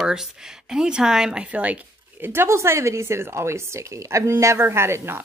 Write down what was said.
Anytime I feel like double-sided adhesive is always sticky. I've never had it not.